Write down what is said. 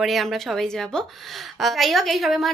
পরে আমরা সবাই যাব। যাই হোক, এই সবে।